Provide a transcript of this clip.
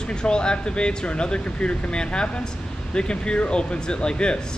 Control activates or another computer command happens, the computer opens it like this.